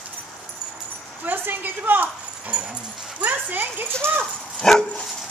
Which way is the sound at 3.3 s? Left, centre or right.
Right.